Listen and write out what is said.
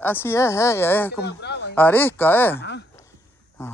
Así es ella, es como arisca,.